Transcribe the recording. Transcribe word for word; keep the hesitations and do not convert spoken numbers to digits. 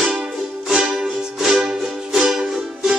This is